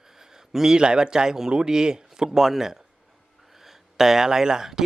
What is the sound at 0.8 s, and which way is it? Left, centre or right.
Speech, right.